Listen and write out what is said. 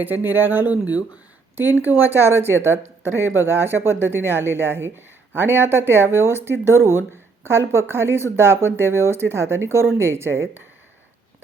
निऱ्या घालून घेऊ. 3 किंवा 4च येतात. तर हे बघा अशा पद्धतीने आलेले आहे. आणि आता त्या व्यवस्थित धरून खालीसुद्धा आपण त्या व्यवस्थित हाताने करून घ्यायच्या आहेत.